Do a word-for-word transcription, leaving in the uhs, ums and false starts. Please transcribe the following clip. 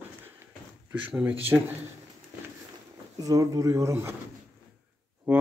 Düşmemek için zor duruyorum.